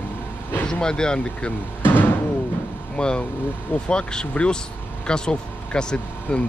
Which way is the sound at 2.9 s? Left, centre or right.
Left.